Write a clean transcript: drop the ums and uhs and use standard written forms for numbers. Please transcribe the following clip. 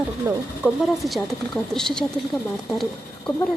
వారంలో కుంభరాశి జాతకులకు అదృష్ట జాతకులుగా మారుతారు. కుంభరాశి.